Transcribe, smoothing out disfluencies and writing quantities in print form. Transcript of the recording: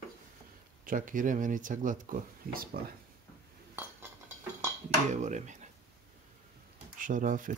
Čak i remenica glatko ispala. I evo remena. Šarafe.